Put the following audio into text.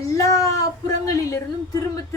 எல்லா புறங்களிலிருந்தும் திரும்ப.